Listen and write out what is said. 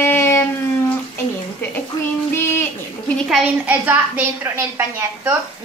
E niente, e quindi niente, quindi Kevin è già dentro nel bagnetto.